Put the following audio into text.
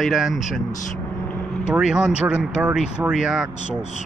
Engines, 333 axles.